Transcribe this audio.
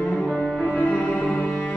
(no speech)